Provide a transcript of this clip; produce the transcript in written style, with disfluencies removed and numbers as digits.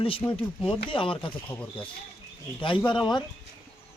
40 মিনিটের মধ্যেই আমার কাছে খবর গেছে। ড্রাইভার আমার।